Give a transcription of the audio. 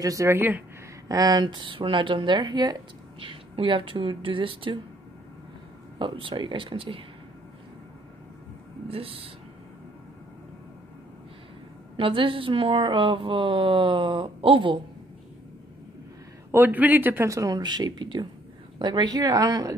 Just right here. And we're not done there yet. We have to do this too. Oh, sorry, you guys can see this. Now this is more of a oval. Well, it really depends on what shape you do. Like right here, I don't.